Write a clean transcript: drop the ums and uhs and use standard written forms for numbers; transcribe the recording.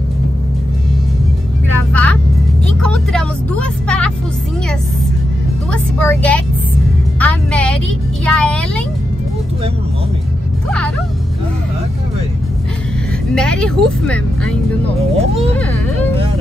Gravar. Encontramos duas parafusinhas, duas ciborguetes, a Mary e a Ellen. Como tu lembra o nome? Claro. Caraca, velho. Mary Huffman ainda o nome. Oh,